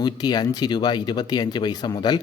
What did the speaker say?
105 രൂപ 25 പൈസ മുതൽ.